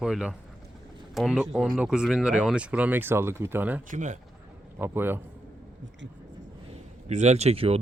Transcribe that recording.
Apo'yla. 19 bin liraya 13 Pro Max aldık bir tane. Kime? Apo'ya. Güzel çekiyor.